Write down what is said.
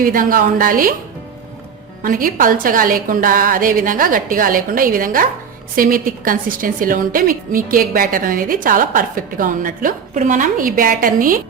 ఈ విధంగా ఉండాలి. మనకి పల్చగా లేకుండా అదే విధంగా గట్టిగా లేకుండా ఈ విధంగా సెమీ థిక్ కన్సిస్టెన్సీలో ఉంటే మీ కేక్ బ్యాటర్ అనేది చాలా పర్ఫెక్ట్గా ఉన్నట్లు. ఇప్పుడు మనం ఈ బ్యాటర్ని